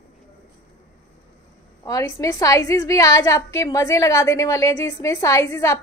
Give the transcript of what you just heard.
और इसमें साइजेस भी आज आपके मज़े लगा देने वाले हैं जी। इसमें साइजेस।